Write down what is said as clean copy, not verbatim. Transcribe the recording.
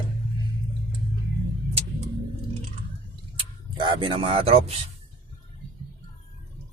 Grabe na mga trops.